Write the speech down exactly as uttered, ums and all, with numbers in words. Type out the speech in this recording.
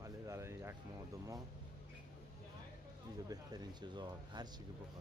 ولی در یک ماه دو ماه اینجا بهترین چیزا، هر چی که بخوای.